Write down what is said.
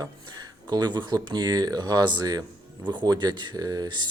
Коли вихлопні гази виходять з